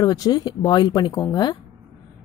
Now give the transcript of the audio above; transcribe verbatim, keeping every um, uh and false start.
வச்சு பாயில் பண்ணிக்கோங்க.